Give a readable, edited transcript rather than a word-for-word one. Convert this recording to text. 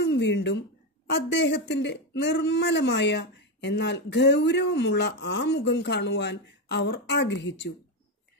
വീണ്ടും അദ്ദേഹത്തിന്റെ നിർമ്മലമായ എന്നാൽ ഗൗരവമുള്ള ആ മുഖം കാണുവാൻ അവർ ആഗ്രഹിച്ചു.